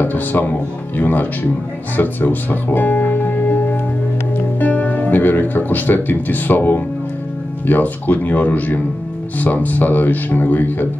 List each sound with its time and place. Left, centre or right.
0.0 s speech: left
2.0 s music: left
4.6 s speech: left